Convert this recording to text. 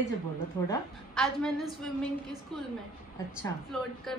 बोलो थोड़ा। आज मैंने स्विमिंग की स्कूल में। अच्छा। फ्लोट।